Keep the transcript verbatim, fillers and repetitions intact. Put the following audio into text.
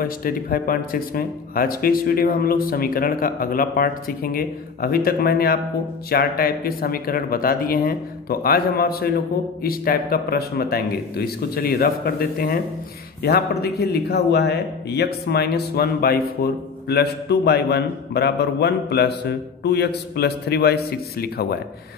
Study five point six में आज के इस वीडियो में हम लोग समीकरण का अगला पार्ट सीखेंगे। अभी तक मैंने आपको चार टाइप के समीकरण बता दिए हैं, तो आज हम आप सभी लोग को इस टाइप का प्रश्न बताएंगे। तो इसको चलिए रफ कर देते हैं। यहाँ पर देखिए लिखा हुआ है x minus one by four plus two by one बराबर one plus two x plus three by six लिखा हुआ है।